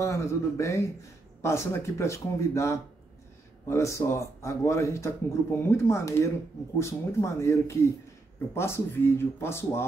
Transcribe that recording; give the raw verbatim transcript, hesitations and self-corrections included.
Ana, tudo bem? Passando aqui para te convidar. Olha só, agora a gente está com um grupo muito maneiro, um curso muito maneiro que eu passo vídeo, passo